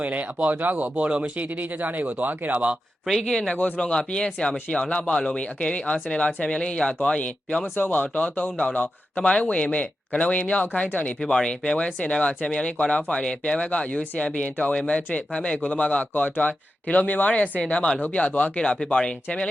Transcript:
ရင်လည်းအပေါ်တွားကိုအပေါ်လိုမရှိတိတိကျကျနဲ့ကိုသွားခဲ့တာပါ။ Free kick နှစ်ဂိုးစလုံးကပြည့်စရာမရှိအောင်လှပလုံးပြီးအကယ်၍အာဆင်နယ်လာချန်ပီယံလိရသွားရင်ပြောမဆုံးအောင်တောသုံးတောင်တောင်တမိုင်းဝင်မဲ့ဂလဝင်မြောက်အခိုက်အတန့်တွေဖြစ်ပါတယ်။ပြိုင်ပွဲစင်တန်းကချန်ပီယံလိကွာတာဖိုင်နယ်ပြိုင်ပွဲက UCL ပြင်တော်ဝင်မက်ဒရစ်ဖမ်းမဲ့ဂိုးသမားကကော်တွိုင်းဒီလိုမြင်မာတဲ့စင်တန်းမှာလှုပ်ပြသွားခဲ့တာဖြစ်ပါတယ်။ချန်ပီယံ